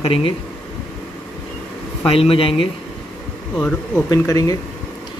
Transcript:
करेंगे, फाइल में जाएंगे और ओपन करेंगे।